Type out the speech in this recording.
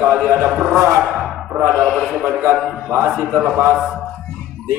Kali ada Prada persiapan masih terlepas.